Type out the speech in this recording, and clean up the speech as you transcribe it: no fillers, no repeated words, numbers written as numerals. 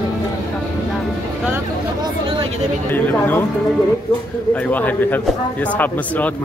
البنوك، اي واحد بيحب يسحب مصرات.